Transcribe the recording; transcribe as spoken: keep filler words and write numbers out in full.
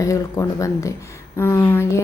ಹೇಳ್ಕೊಂಡು ಬಂದೆ.